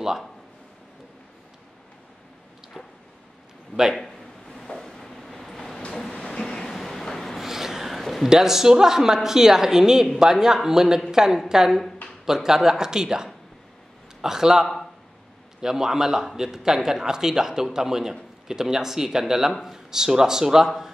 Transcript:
Baik. Dan surah Makkiyah ini banyak menekankan perkara akidah, akhlak, ya, muamalah. Dia tekankan akidah terutamanya. Kita menyaksikan dalam surah-surah.